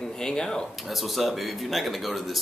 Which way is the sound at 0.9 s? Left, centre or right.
Centre.